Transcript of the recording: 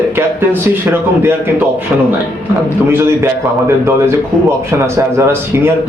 Captaincy সেরকম দেওয়ার কিন্তু অপশনও নাই। তুমি যদি দেখো আমাদের দলে যে খুব অপশন আছে, আর যারা সিনিয়র।